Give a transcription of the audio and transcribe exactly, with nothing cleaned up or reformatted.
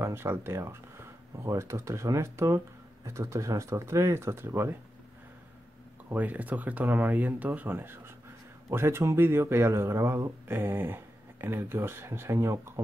Van salteados. A lo mejor estos tres son estos, estos tres son estos tres, estos tres, ¿vale? Como veis, estos que están amarillentos son esos. Os he hecho un vídeo que ya lo he grabado, eh, en el que os enseño cómo